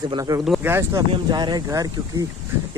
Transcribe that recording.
से बना कर दूंगा। गाइस तो अभी हम जा रहे हैं घर, क्योंकि।